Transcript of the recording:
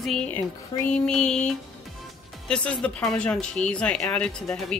And creamy. This is the Parmesan cheese I added to the heavy